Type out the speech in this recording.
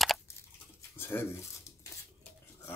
It's heavy.